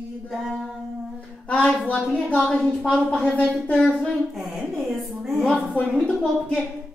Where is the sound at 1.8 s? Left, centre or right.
Left.